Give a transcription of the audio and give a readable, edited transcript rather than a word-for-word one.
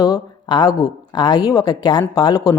ఆగు, ఆగి ఒక క్యాన్ పాలు కొను.